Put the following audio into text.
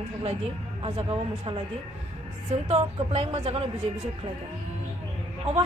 Thoklaidi, ah jaga o mwsalaidi. Chwng to kwplai wngma jaga no Bijoy Misil khlaikha. Obo.